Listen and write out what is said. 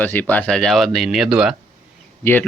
પછી પાછા જવા દઈ નેદવા. જેટલું.